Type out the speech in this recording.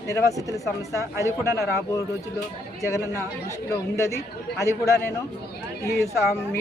నిర్వాసితుల సమస్య అది కూడా నా రాబో రోజుల్లో జగనన్న దృష్టిలో ఉంది. అది కూడా నేను ఈ.